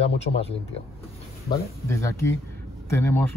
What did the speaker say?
Mucho más limpio, ¿vale? Desde aquí tenemos